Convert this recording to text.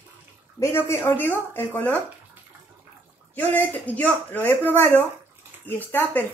¿Veis lo que os digo? El color. Yo lo he probado y está perfecto.